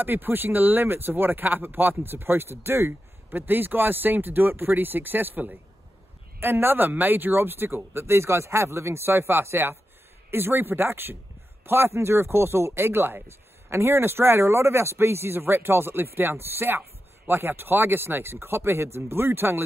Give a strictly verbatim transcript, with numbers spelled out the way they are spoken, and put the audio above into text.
Be pushing the limits of what a carpet python's supposed to do, but these guys seem to do it pretty successfully. Another major obstacle that these guys have living so far south is reproduction. Pythons are of course all egg layers, and here in Australia, a lot of our species of reptiles that live down south, like our tiger snakes and copperheads and blue-tongue